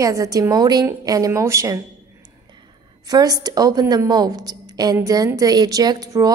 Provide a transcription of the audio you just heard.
At the demoulding animation. First open the mold, and then the eject bra